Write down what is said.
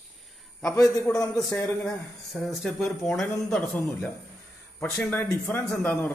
അപ്പോൾ ഇതിൽ കൂടെ നമുക്ക് സ്റ്റെയർ ഇങ്ങനെ സ്റ്റെപ്പ് കയറി പോണേനൊന്നും തടസ്സമൊന്നുമില്ല. പക്ഷേ ഉണ്ടായ ഡിഫറൻസ് എന്താണെന്ന് പറഞ്ഞാൽ